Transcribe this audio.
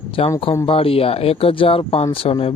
Jamkhambhaliya 1500.